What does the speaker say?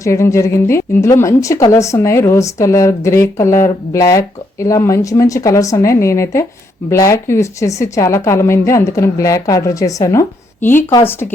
చేయడం జరిగింది. ఇందులో మంచి కలర్స్ ఉన్నాయి. Rose colour, grey colour, black, ఇలా మంచి మంచి కలర్స్ ఉన్నాయి. నేనైతే బ్లాక్ యూస్ చేసి చాలా కాలమైంది, అందుకని బ్లాక్ ఆర్డర్ చేశాను. ఈ కాస్ట్కి.